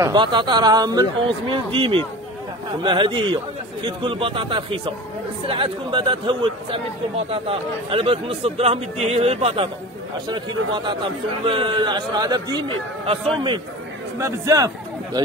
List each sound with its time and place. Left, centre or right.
0.0 s a man's voice: centre